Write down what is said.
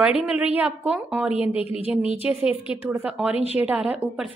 Embroidery मिल रही है आपको। और ये देख लीजिए नीचे से इसके थोड़ा सा ऑरेंज शेड आ रहा है, ऊपर से।